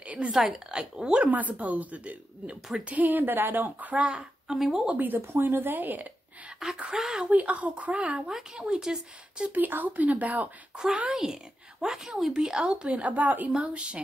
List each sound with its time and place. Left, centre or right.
0.0 s a sound: right
0.3 s speech: centre
1.2 s speech: right
4.0 s speech: right
4.5 s speech: centre
4.8 s speech: right
5.2 s speech: right
6.6 s speech: centre
7.2 s speech: right
9.4 s speech: right
11.1 s speech: centre
13.0 s speech: right
13.6 s speech: right